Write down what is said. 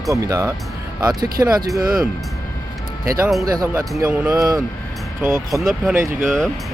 겁니다. 특히나 지금 대장홍대선 같은 경우는 저 건너편에 지금